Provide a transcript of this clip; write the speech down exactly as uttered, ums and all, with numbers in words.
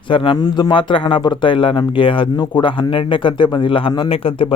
Sir, ನಮ್ಮದು ಮಾತ್ರ ಹಣ ಬರ್ತಾ ಇಲ್ಲ ನಮಗೆ, ಅದನ್ನೂ ಕೂಡ ಹನ್ನೆರಡನೇ ಕಂತೆ ಬಂದಿಲ್ಲ, ಹನ್ನೊಂದನೇ ಕಂತೆ.